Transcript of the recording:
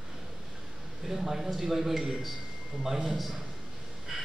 फिर minus dy by dx, तो minus.